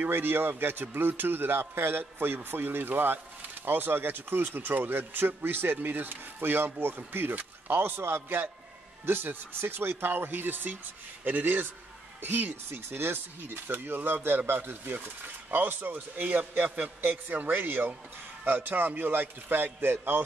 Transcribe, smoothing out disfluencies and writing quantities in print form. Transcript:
Radio. I've got your Bluetooth that I'll pair that for you before you leave the lot. Also, I got your cruise controls. I got the trip reset meters for your onboard computer. Also, I've got, this is six-way power heated seats, and it is heated seats. It is heated, so you'll love that about this vehicle. Also, it's AM, FM, XM radio. Tom, you'll like the fact that also